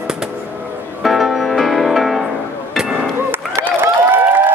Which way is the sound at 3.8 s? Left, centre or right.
Right.